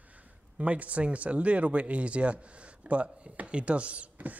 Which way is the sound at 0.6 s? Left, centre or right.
Right.